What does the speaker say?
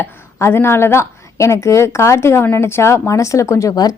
அதனாலதான் எனக்கு கார்த்திகாவை நினைச்சா மனசுல கொஞ்சம் வருத்தம்.